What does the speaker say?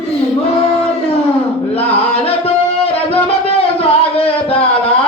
लहान थोर जमते स्वागताला.